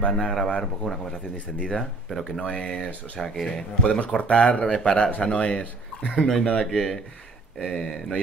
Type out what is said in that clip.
Van a grabar un poco una conversación distendida, pero que no es, o sea, que podemos cortar, parar, o sea, no es, no hay nada que, no hay.